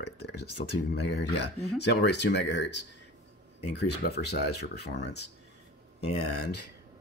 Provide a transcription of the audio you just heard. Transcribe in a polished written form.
Right there. Is it still 2 megahertz? Yeah. Sample rate's 2 megahertz. Increase buffer size for performance. And